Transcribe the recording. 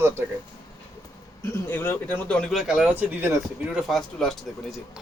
টাকায়। এগুলো, এটার মধ্যে অনেকগুলো কালার আছে, ডিজাইন আছে। ভিডিওটা first to last দেখবেন। এই যে।